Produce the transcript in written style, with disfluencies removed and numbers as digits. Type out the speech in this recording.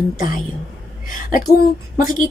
Tayo. At kung makikita